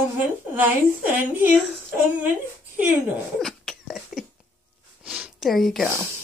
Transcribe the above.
Much nicer and he's so much cuter. Okay. There you go.